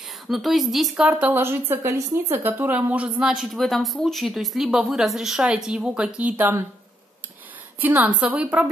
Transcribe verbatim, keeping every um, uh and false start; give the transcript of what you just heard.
Ну, то есть здесь карта ложится колесница, которая может значить в этом случае, то есть либо вы разрешаете его какие-то финансовые проблемы,